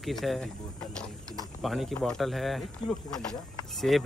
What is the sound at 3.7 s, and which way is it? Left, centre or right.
Speech, centre.